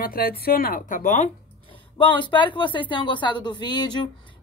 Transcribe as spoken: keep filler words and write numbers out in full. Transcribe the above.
Tradicional, tá bom? Bom, espero que vocês tenham gostado do vídeo.